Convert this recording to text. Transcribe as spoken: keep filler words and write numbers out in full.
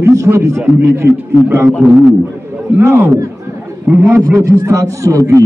This road is Imeke Igbanko Road. Now, we have registered survey.